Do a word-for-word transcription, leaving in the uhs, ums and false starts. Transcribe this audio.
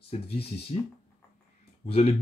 cette vis ici. Vous allez